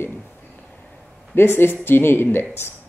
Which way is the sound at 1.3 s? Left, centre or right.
Left.